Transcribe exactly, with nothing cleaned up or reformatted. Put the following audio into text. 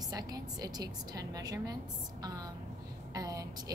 Seconds. It takes ten measurements, um, and